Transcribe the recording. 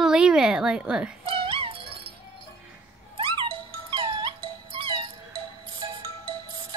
Believe it. Like, look.